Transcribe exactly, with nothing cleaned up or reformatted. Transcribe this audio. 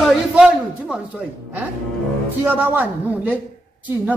Orí fóònù tí mò ń sọ yìí, tí ó bá wà nínú ilé tí iná.